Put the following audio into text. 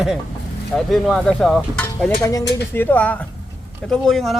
Ito yun mga guys, oh. Kanya-kanyang linis dito ah. Ito po yung ano.